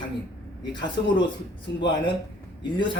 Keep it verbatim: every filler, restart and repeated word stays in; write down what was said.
상인, 이 가슴으로 승부하는 인류.